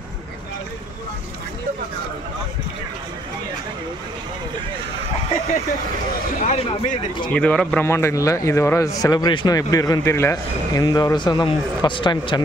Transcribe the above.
இது வர பிரம்மாண்டம் இல்லை, இது வர செலிப்ரேஷனும் எப்படி இருக்குன்னு தெரியல. இந்த வருஷம் தான் ஃபஸ்ட் டைம் சென்னை.